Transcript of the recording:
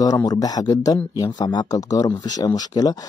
تجارة مربحة جدا، ينفع معاك كتجارة مفيش أي مشكلة.